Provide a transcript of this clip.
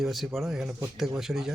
আদিবাসী পাড়া, এখানে প্রত্যেক বছরই যায়।